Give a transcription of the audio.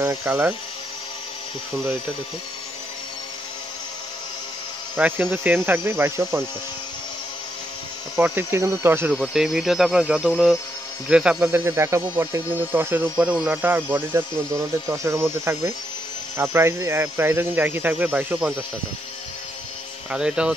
Colour, খুব সুন্দর এটা দেখুন। প্রাইস কিন্তু সেম থাকবে 2250। প্রত্যেকটি কিন্তু তসের উপর। তো এই ভিডিওতে আপনার যতগুলো ড্রেস আপনাদেরকে দেখাবো প্রত্যেকটি কিন্তু তসের উপরে, ওনাটা আর বডিটা দোনোটাই তসের মধ্যে থাকবে। আর প্রাইসও কিন্তু একই থাকবে 2250 টাকা। আর এটা।